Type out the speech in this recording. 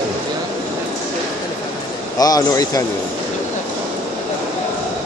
نوعية ثانية.